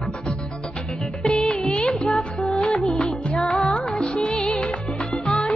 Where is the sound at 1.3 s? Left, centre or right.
Left.